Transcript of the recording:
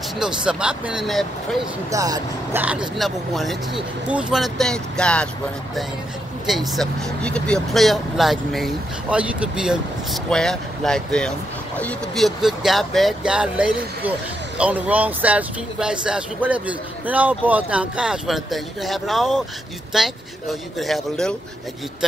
You know something? I've been in there praising God. God is number one. Who's running things? God's running things. Let me tell you something. You could be a player like me, or you could be a square like them, or you could be a good guy, bad guy, lady, on the wrong side of the street, right side of the street, whatever it is. When it all boils down, God's running things. You can have it all you think, or you could have a little, and you think.